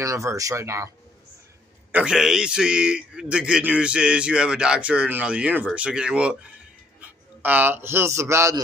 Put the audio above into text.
Universe right now. Okay, so the good news is you have a doctor in another universe. Okay, well, here's the bad news.